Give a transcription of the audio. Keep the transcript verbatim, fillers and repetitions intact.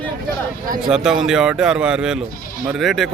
జత ఉంది కాబట్టి అరవై ఆరు వేలు. మరి రేట్ ఎక్కువ.